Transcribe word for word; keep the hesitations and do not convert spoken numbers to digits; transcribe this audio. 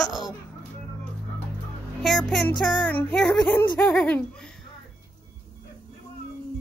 Uh-oh. Hairpin turn, hairpin turn.